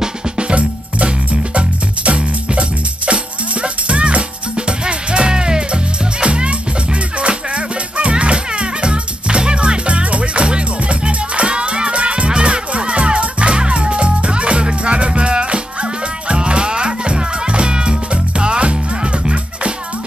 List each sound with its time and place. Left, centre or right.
0.6 s music: right
3.6 s music: right
6.2 s music: right